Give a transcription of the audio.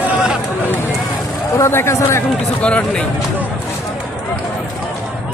ওরা দেখা ছাড়া এখন কিছু করার নেই।